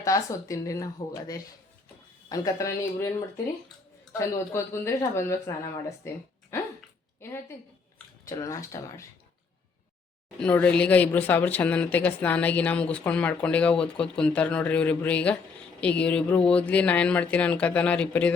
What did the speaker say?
ತಾಸು ಓದ್ತೀನಿ ರೀ ನಾ ಹೋಗೋದೆ ರೀ. ಅನ್ಕತನ ನೀವು ಇಬ್ರು ಏನು ಮಾಡ್ತೀರಿ? ಚಂದ ಓದ್ಕೋತ ಕುಂದ್ರಿ, ನಾ ಬಂದ್ಬೇಕು ಸ್ನಾನ ಮಾಡಿಸ್ತೀನಿ. ಹಾಂ, ಏನು ಹೇಳ್ತೀನಿ? ಚಲೋ ನಾಷ್ಟ ಮಾಡಿರಿ. ನೋಡ್ರಿ, ಇಲ್ಲಿಗ ಇಬ್ರು ಸಾಬ್ರು ಚಂದನತೆಗ ಸ್ನಾನ ಗೀನ ಮುಗಿಸ್ಕೊಂಡು ಮಾಡ್ಕೊಂಡು ಈಗ ಓದ್ಕೋತ ಕುಂತಾರ ನೋಡ್ರಿ ಇವರಿಬ್ರು. ಈಗ ಇವರಿಬ್ರು ಓದ್ಲಿ, ನಾ ಏನು ಮಾಡ್ತೀನಿ ಅನ್ಕತನ ರಿಪೇರಿ.